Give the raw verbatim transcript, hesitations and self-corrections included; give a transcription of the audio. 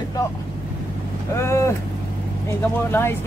Ito. Eh, eh, kamo nice.